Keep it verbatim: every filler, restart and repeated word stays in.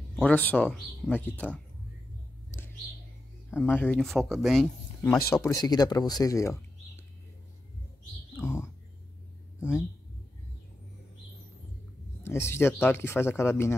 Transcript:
Olha só como é que tá. A imagem não foca bem, mas só por isso aqui dá pra você ver, ó. Ó. Tá vendo? Esses detalhes que faz a carabina.